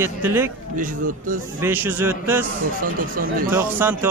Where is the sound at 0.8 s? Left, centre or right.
Right.